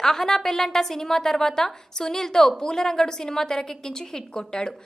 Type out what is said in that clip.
అహనా పెళ్ళంట cinema తర్వాత సునీల్తో Poola Rangadu cinema తెరకెక్కించి hit కొట్టాడు.